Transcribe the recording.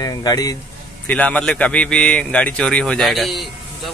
गाड़ी फिलहाल मतलब कभी भी गाड़ी चोरी हो जाएगा। जब।